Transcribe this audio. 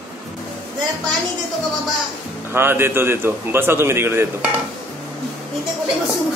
जरा पाणी देतो का बाबा? हा, देतो देतो, बसा तुम्ही तिकडे, देतो. इथे कुठे बसू?